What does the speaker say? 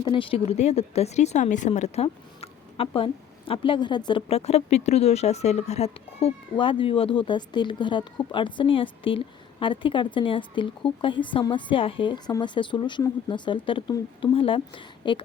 श्री गुरुदेव दत्त, श्री स्वामी समर्थ. आपण आपल्या घरात जर प्रखर पितृदोष असेल, घरात खूप वादविवाद होत असतील, घरात खूप अडचणी असतील, आर्थिक अडचणी असतील, खूप काही समस्या आहे, समस्या सोल्युशन होत नसेल, तर तुम्हाला एक.